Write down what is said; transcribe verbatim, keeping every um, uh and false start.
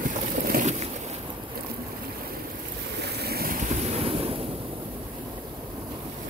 (no speech)